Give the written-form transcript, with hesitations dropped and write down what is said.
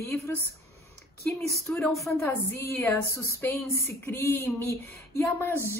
Livros que misturam fantasia, suspense, crime e a magia.